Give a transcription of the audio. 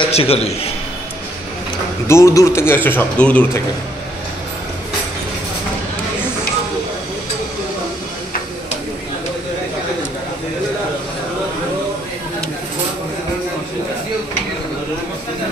যাচ্ছি খালি, দূর দূর থেকে এসে সব, দূর দূর থেকে।